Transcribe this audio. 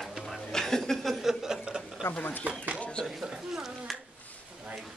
Grandpa wants to get pictures of you.